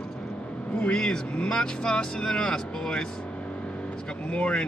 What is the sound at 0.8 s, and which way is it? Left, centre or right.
Speech, left.